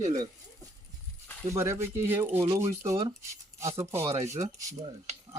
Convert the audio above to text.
केलं ते बऱ्यापैकी हे ओलं होईस्तवर असं फवारायचं.